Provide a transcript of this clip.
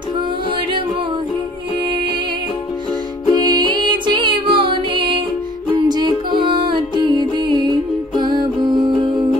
মোহে এই জীবনে যে কটি দিন পাবো।